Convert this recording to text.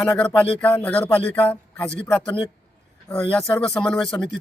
महानगरपालिका, नगरपालिका, खाजगी प्राथमिक या सर्व समन्वय समिती.